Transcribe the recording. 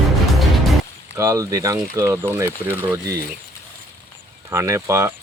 काल दिनांक 2 एप्रिल रोजी ठाणे.